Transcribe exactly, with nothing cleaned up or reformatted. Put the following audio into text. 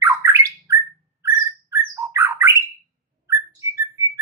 (no speech)